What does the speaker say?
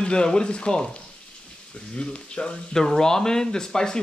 What is this called? The noodle challenge? The ramen, the spicy